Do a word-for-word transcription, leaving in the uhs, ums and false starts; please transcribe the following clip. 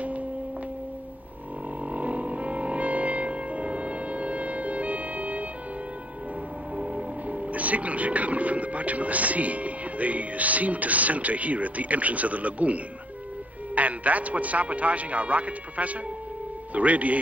The signals are coming from the bottom of the sea. They seem to center here at the entrance of the lagoon. And that's what's sabotaging our rockets, Professor? The radiation.